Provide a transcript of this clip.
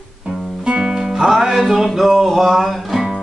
I don't know why.